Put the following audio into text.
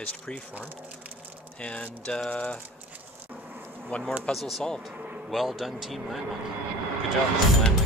Preform. And one more puzzle solved. Well done, Team LanMonkey. Good job, Mr. Land.